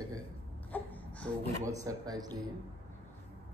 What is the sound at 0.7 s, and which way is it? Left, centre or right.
Baby cry, centre.